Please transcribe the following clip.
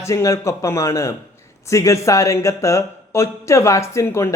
രാജ്യങ്ങൾക്കൊപ്പമാണ്. ചികിത്സാ രംഗത്ത് ഒറ്റ വാക്സിൻ കൊണ്ട്.